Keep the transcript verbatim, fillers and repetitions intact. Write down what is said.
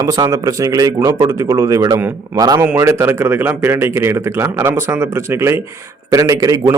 நரம்பு சார்ந்த பிரச்சனைகளை குணப்படுத்திக் கொள்வதை விடவும் வராமல் முன்னாடியே தடுக்கிறதுக்கெல்லாம் பிரண்டைக்கீரை எடுத்துக்கலாம். நரம்பு சார்ந்த பிரச்சனைகளை பிரண்டைக்கீரை குணம்.